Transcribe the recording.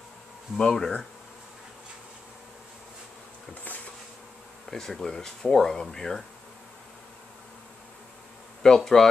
Motor. Basically, there's four of them here. Belt drive.